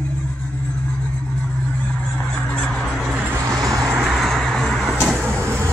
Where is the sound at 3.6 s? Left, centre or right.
Right.